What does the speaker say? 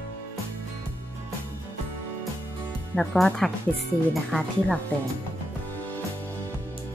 แล้วก็ถักปิด C นะคะที่หลักเดิม